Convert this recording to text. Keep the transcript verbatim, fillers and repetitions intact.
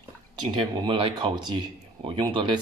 今天我们来烤鸡，我用的。